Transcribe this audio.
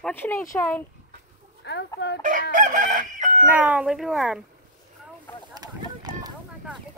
What you need, Shane? I'll fall down. No, leave it alone. Oh my God. Oh my God.